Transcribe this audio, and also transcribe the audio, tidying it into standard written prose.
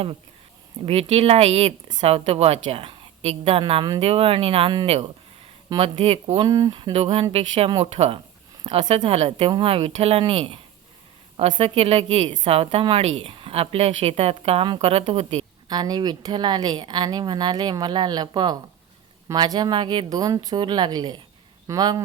भेटीला येत सावतबुवाच्या. एकदा नामदेव आणि ज्ञानदेव मध्ये कोण दोघांपेक्षा मोठं असं झालं. तेव्हा विठ्ठलाने असं केलं की सावतामाळी आपल्या शेतात काम करत होते आणि विठ्ठल आले आणि म्हणाले, मला लपव, माझ्या मागे दोन चोर लागले. मग.